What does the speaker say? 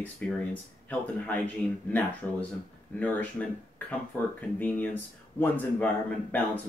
Experience, health and hygiene, naturalism, nourishment, comfort, convenience, one's environment, balance.